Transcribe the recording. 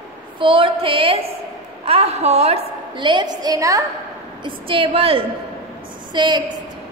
Fourth is a horse lives in a stable. Sixth.